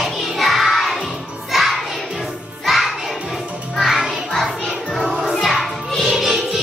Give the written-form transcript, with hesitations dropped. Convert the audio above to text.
Далі задивлюсь, задивлюсь, мамі посміхнуся і.